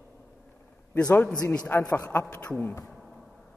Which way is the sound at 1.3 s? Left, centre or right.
Centre.